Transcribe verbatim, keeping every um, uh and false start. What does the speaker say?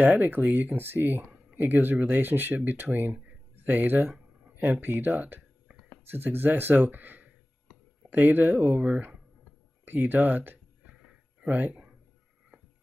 Statically, you can see it gives a relationship between theta and P dot. So it's exact. So theta over P dot, right,